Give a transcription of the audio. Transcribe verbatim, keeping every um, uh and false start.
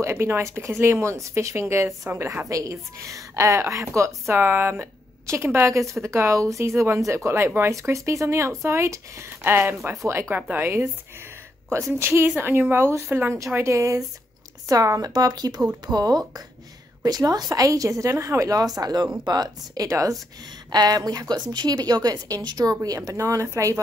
It'd be nice because Liam wants fish fingers, so I'm gonna have these. Uh, I have got some chicken burgers for the girls. These are the ones that have got like Rice Krispies on the outside, um, but I thought I'd grab those. Got some cheese and onion rolls for lunch ideas. Some barbecue pulled pork, which lasts for ages. I don't know how it lasts that long, but it does. Um, we have got some Chewbit yogurts in strawberry and banana flavour.